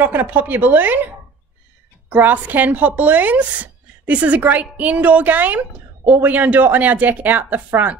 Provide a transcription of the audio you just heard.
Not going to pop your balloon. Grass can pop balloons. This is a great indoor game, or we're going to do it on our deck out the front.